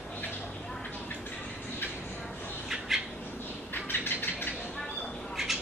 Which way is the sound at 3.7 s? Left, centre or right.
Left.